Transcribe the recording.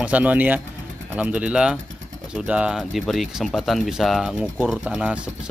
Sanuani ya. Alhamdulillah sudah diberi kesempatan bisa ngukur tanah.